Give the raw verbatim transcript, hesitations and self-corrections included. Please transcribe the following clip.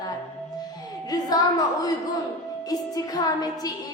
Rızana uygun istikameti.